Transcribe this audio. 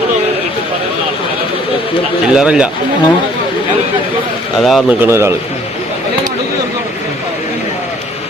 ചില്ലറില്ല. അതാ നിൽക്കണ ഒരാള്.